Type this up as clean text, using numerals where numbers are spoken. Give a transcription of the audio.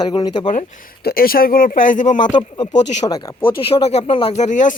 শাড়িগুলো নিতে পারেন। তো এই শাড়িগুলোর প্রাইস দিব মাত্র 2500 টাকা। 2500 টাকা আপনার লাক্সারিয়াস।